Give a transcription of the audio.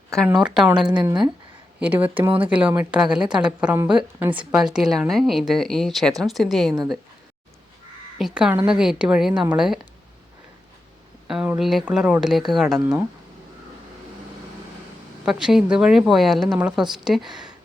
കണ്ണൂർ ടൗണിൽ നിന്ന് 23 കിലോമീറ്റർ അകലെ തളിപ്പറമ്പ് മുനിസിപ്പാലിറ്റിയിലാണ് ഈ ക്ഷേത്രം സ്ഥിതി ചെയ്യുന്നത്. ഈ കാണുന്ന ഗേറ്റ് വഴി നമ്മൾ ഉള്ളിലേക്കുള്ള റോഡിലേക്ക് കടന്നു. പക്ഷേ ഇതുവഴി പോയാൽ നമ്മൾ ഫസ്റ്റ്